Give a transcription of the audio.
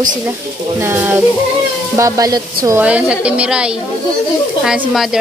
Sila nagbabalot. So, ayan sa Timiray. Ayan si Mother.